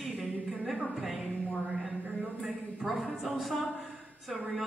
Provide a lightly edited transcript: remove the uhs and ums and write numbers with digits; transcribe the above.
Then you can never play anymore, and we're not making profit also, so we're not.